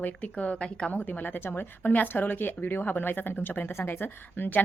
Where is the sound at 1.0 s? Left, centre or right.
Left.